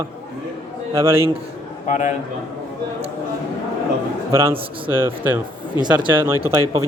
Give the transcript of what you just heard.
Eveling, Parel. Wransk w insercie, no i tutaj powinien.